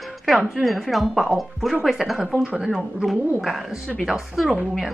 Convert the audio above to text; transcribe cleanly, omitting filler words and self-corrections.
非常均匀，非常薄，不是会显得很丰唇的那种绒雾感，是比较丝绒雾面。